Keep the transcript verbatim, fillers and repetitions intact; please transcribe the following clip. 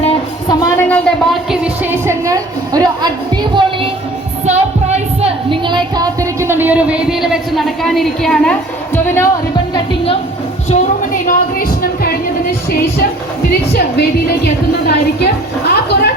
സമ്മാനങ്ങളുടെ ബാക്കി വിശേഷങ്ങൾ. ഒരു അടിപൊളി സർപ്രൈസ് നിങ്ങളെ കാത്തിരിക്കുന്നുണ്ട്. ഈ ഒരു വേദിയിൽ വെച്ച് നടക്കാനിരിക്കുകയാണ്. ടൊവിനോ റിബൺ കട്ടിങ്ങും ഷോറൂമിന്റെ ഇനോഗ്രേഷനും കഴിഞ്ഞതിന് ശേഷം തിരിച്ച് വേദിയിലേക്ക് എത്തുന്നതായിരിക്കും. ആ കുറച്ച്.